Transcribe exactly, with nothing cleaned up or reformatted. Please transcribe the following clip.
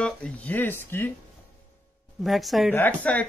ये इसकी back side. Back side.